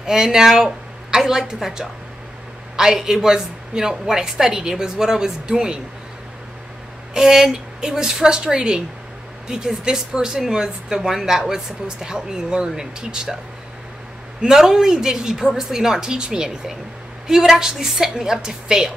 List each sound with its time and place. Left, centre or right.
0.0 s a woman's voice: centre
7.2 s a woman's voice: centre
14.4 s a woman's voice: centre